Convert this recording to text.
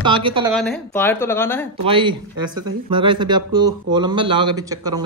टाँके तो लगाने हैं, वायर तो लगाना है, तो भाई ऐसे तो ही मैं गाइस अभी आपको कॉलम में ला अभी चेक करूंगा।